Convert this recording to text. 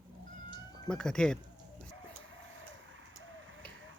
มะเขือเทศ